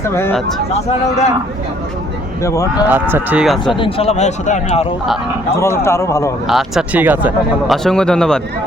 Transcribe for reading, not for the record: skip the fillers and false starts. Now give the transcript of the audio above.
আচ্ছা। ব্যবহারটা। আচ্ছা, ঠিক আছে। ইনশাল্লাহ ভাইয়ের সাথে আমি আরো যোগাযোগটা আরো ভালো হবে। আচ্ছা, ঠিক আছে, অসংখ্য ধন্যবাদ।